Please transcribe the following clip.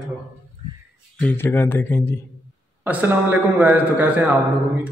ये जगह देखें जी। अस्सलाम वालेकुम गाइस, तो कैसे हैं आप लोग? उम्मीद।